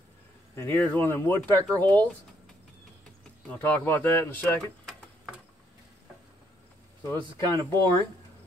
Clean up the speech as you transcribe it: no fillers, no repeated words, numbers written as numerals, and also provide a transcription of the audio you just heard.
And here's one of them woodpecker holes. I'll talk about that in a second. So this is kind of boring.